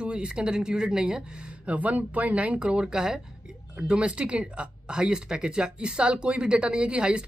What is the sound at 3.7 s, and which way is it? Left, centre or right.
Speech, right.